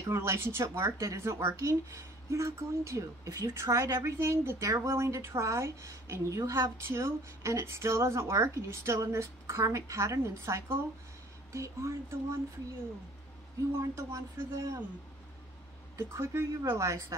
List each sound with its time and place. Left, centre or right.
0.0 s speech: right
13.7 s speech: right
16.0 s speech: right